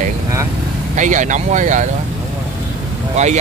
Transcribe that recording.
Hả? Thấy giờ nóng quá rồi đó. Quay.